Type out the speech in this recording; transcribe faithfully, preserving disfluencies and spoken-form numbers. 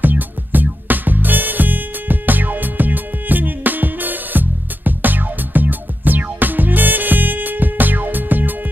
(no speech)